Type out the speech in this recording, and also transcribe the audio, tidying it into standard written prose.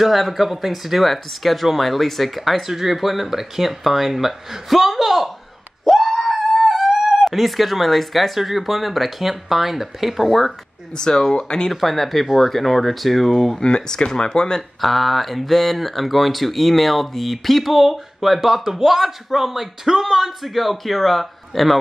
Still have a couple things to do. I have to schedule my LASIK eye surgery appointment, but I can't find my fumble! Woo! I need to schedule my LASIK eye surgery appointment, but I can't find the paperwork. So I need to find that paperwork in order to schedule my appointment. And then I'm going to email the people who I bought the watch from like 2 months ago, Kira. And my